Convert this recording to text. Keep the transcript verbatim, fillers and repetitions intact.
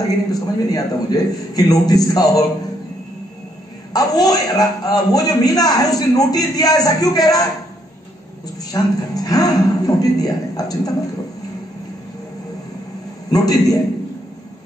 कि नहीं, तो समझ में नहीं आता मुझे कि नोटिस का। और अब वो वो जो मीना है उसने नोटिस दिया, ऐसा क्यों कह रहा है? उसको शांत कर, हाँ नोटिस दिया है, आप चिंता मत करो, नोटिस दिया है।